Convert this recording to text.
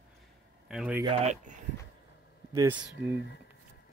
And we got this.